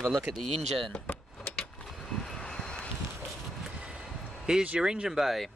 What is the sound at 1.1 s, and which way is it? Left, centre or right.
Vehicle, left.